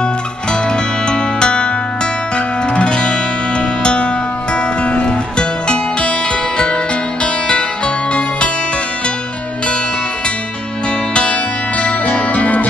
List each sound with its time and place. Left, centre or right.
0.0 s music: left
7.4 s music: left
11.1 s music: left